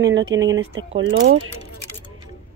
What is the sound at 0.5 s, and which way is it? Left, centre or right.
Music, right.